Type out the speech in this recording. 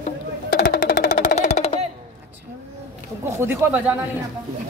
तुमको खुद ही को बजाना नहीं आता।